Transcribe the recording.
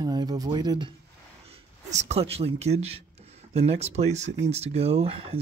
And I've avoided this clutch linkage. The next place it needs to go is